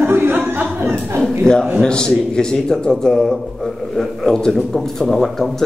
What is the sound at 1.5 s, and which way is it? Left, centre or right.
A man's voice, centre.